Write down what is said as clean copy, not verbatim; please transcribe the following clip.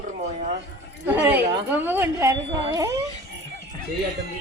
గమ్ముకుంటారు.